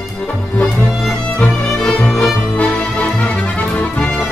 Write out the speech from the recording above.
(no speech)